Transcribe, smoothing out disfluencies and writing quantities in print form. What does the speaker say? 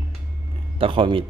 တၢ်ခီမံၤ